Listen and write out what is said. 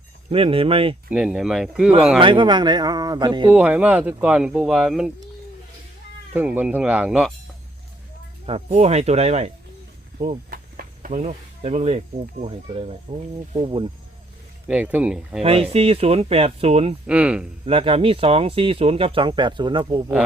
เน้นให้ไหม เน้นให้ไหมคือว่าไง หมายความว่าไงเอาบัดนี้ คือปูให้มาแตะก่อนปูว่ามันทั้งบนทั้งล่างเนาะ ครับปูให้ตัวใดไว้ปูเบิ่งเนาะแต่เบิ่งเลขปูให้ตัวใดไว้โอ้ปูบุญ เลขทุ่มนี่ให้ ให้ ไว้ 4080 อืม แล้วก็มี240กับ280เนาะปู